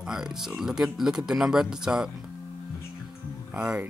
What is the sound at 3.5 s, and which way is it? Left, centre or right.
Speech, centre.